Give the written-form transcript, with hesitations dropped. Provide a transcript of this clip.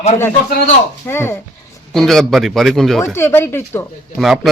হ্যাঁ। কোন জায়গাত বাড়ি? বাড়ি কোন জায়গাতে? ওই তো এবারই তো। মানে আপনার।